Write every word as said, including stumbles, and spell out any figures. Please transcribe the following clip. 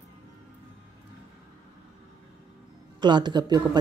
Cloth కప్పి ఒక.